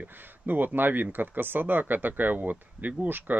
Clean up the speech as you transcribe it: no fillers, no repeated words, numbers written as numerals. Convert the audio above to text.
Ну вот новинка от Касадака, такая вот лягушка.